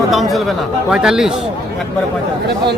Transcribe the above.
দাম চলবে না। 45। একবারে 45।